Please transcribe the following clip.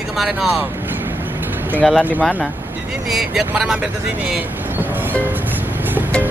Kemarin Om. Tinggalan di mana? Di sini, dia kemarin mampir ke sini.